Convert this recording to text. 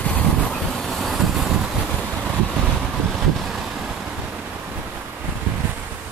(no speech)